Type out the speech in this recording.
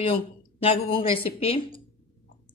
Yung bago kong recipe.